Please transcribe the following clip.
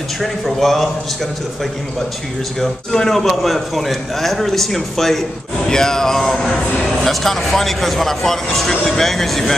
Been training for a while. I just got into the fight game about 2 years ago. What do I know about my opponent? I haven't really seen him fight. Yeah, that's kind of funny because when I fought in the Strictly Bangers event,